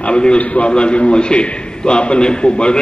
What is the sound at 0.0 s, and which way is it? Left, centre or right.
A man's voice, left.